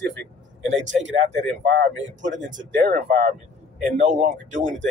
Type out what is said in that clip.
And they take it out that environment and put it into their environment and no longer do anything.